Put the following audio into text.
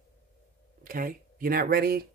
Okay? If you're not ready,